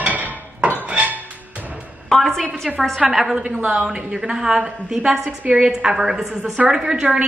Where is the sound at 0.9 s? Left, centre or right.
Right.